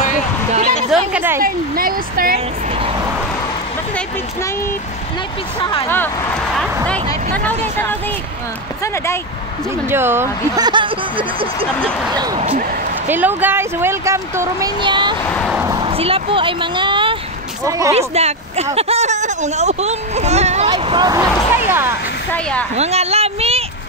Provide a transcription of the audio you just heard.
Doon ka, day. Nay Western. Basta nay pizzahan. Oh. Ha? Day, tanaw day, tanaw day. Sana day? Video. Hello guys, welcome to Romania. Sila po ay mga bisdak. Mga uhong. Ay, proud na Bisaya. Bisaya. Mga lami.